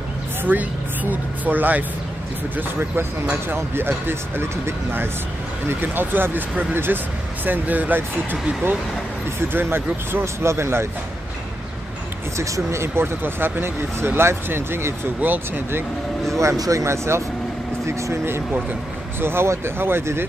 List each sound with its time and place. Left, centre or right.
0.4 s a woman's voice: right
3.4 s speech: right
5.7 s speech: right
10.2 s speech: right
12.4 s speech: right
15.2 s speech: right
16.3 s speech: right